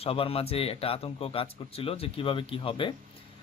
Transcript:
সবার মাঝে একটা আতঙ্ক কাজ করছিল যে কিভাবে কি হবে।